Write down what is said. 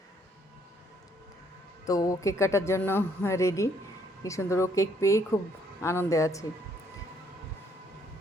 তো ও কেক কাটার জন্য রেডি। কি সুন্দর, ও কেক পেয়েই খুব আনন্দে আছে।